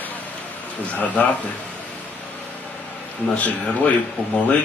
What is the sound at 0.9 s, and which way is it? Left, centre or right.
Speech, left.